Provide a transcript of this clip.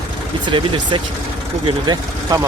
Bitirebilirsek bugünü de tamam.